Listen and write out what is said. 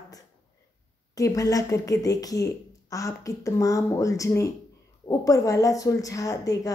के भला करके देखिए, आपकी तमाम उलझने ऊपर वाला सुलझा देगा।